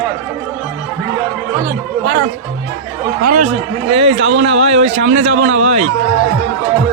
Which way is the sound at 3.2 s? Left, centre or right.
Right.